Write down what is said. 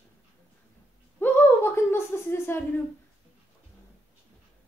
Woohoo, bakın nasıl da size sergiliyorum.